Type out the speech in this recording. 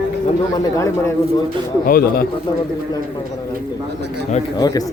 ನಮ್ಮದು ಮೊನ್ನೆ ಗಾಳಿ ಮನೆ ಒಂದು ಹೋಯ್ತಲ್ಲ. ಹೌದಲ್ಲ? ಮೊದಲ ಒಂದು ರೀಪ್ಲಾಂಟ್ ಮಾಡ್ಬರೋಣ ಅಂತ. Okay okay.